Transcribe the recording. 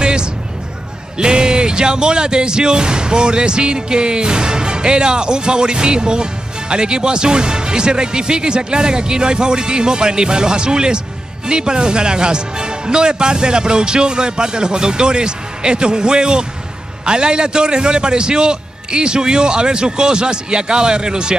Le llamó la atención por decir que era un favoritismo al equipo azul y se rectifica y se aclara que aquí no hay favoritismo ni para los azules ni para los naranjas. No de parte de la producción, no de parte de los conductores. Esto es un juego. A Laila Torres no le pareció y subió a ver sus cosas y acaba de renunciar.